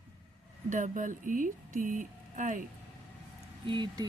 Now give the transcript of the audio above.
EETI, ET.